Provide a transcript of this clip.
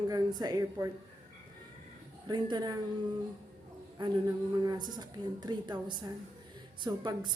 Hanggang sa airport. Renta ng mga sasakyan, 3,000. So pag